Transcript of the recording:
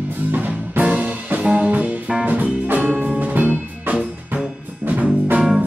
(no speech)